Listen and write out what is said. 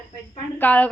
काळ.